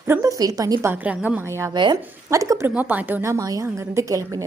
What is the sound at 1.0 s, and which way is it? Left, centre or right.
Speech, centre.